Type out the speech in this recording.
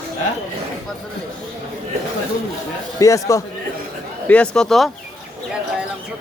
পেঁয়াজ কত?